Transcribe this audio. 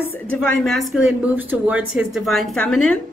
Divine Masculine moves towards his Divine Feminine,